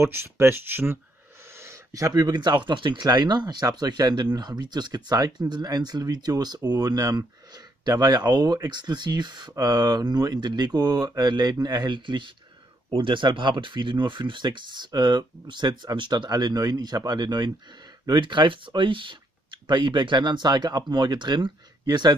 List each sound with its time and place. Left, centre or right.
0.0 s speech: right
1.5 s a sound: right
2.2 s speech: right
9.6 s speech: right
13.5 s speech: right